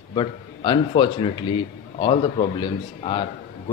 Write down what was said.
But unfortunately, all the problems are